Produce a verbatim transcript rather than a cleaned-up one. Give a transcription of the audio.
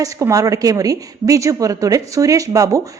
Kumar Vadakkemuri, Biju Purathodan, Suresh Babu.